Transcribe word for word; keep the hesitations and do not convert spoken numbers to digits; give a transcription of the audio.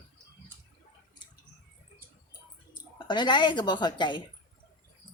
เอาได้ก็บ่เข้าใจ